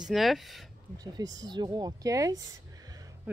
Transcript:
Donc ça fait 6 € en caisse.